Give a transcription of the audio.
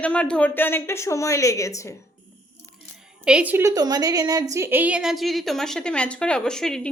তোমার ধরতে অনেকটা সময় লেগেছে। এই ছিল তোমাদের এনার্জি। এই এনার্জি যদি তোমার সাথে ম্যাচ করে, অবশ্যই রিডিং।